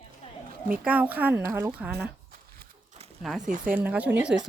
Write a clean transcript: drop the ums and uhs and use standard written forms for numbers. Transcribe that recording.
มี9ขั้นนะคะ ลูกค้านะ หนา4 เซนนะคะชุดนี้ส